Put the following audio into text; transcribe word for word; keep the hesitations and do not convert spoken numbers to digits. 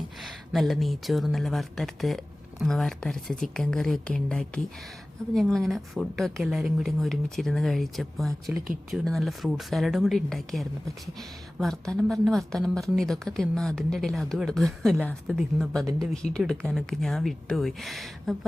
നല്ല നെയ്ച്ചോറും നല്ല വറുത്തരച്ച് വറുത്തരച്ച ചിക്കൻ കറിയൊക്കെ ഉണ്ടാക്കി. അപ്പോൾ ഞങ്ങളങ്ങനെ ഫുഡൊക്കെ എല്ലാവരും കൂടി അങ്ങ് ഒരുമിച്ചിരുന്ന് കഴിച്ചപ്പോൾ ആക്ച്വലി കിച്ചുവിന് നല്ല ഫ്രൂട്ട് സാലഡും കൂടി ഉണ്ടാക്കിയായിരുന്നു. പക്ഷേ വർത്താനം പറഞ്ഞ് വർത്താനം പറഞ്ഞ് ഇതൊക്കെ തിന്നാൽ അതിന്റെ ഇടയിൽ അതും എടുത്ത് ലാസ്റ്റ് തിന്നപ്പോൾ അതിന്റെ വീഡിയോ എടുക്കാനൊക്കെ ഞാൻ വിട്ടുപോയി. അപ്പോൾ.